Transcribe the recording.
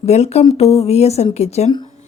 Welcome to VSN kitchen.